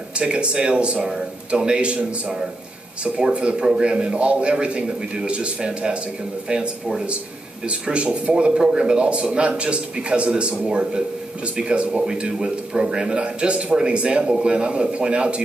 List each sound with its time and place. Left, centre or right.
0.2 s speech: right